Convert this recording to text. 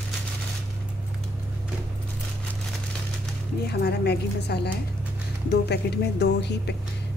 ये हमारा मैगी मसाला है, 2 पैकेट में 2 ही।